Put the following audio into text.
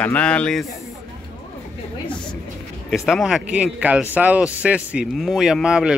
Canales. Estamos aquí en Calzado Ceci, muy amable.